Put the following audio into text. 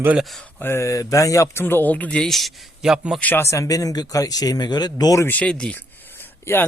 Böyle ben yaptım da oldu diye iş yapmak şahsen benim şeyime göre doğru bir şey değil. Yani.